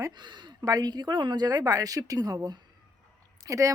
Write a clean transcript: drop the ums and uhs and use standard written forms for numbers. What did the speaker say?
বাড়ি বিক্রি করে অন্য জায়গায় শিফটিং হব, এটাই।